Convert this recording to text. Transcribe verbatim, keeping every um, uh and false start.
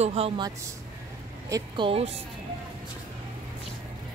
How much it costs.